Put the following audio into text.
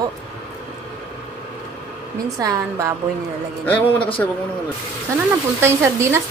Minsan, baboy nilalagay. Eh, wag mo na kasi, wag mo na. Saan na napunta yung sardinas?